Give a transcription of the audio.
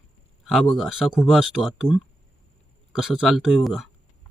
हा बघा, असा खुबा असतो आतून, कसा चालतोय बघा.